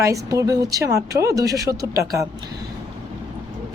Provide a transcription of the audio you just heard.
Price পড়বে হচ্ছে মাত্র 270 টাকা।